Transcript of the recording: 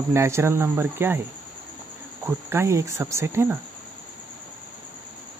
अब natural number क्या है? खुद का ही एक सबसेट है ना।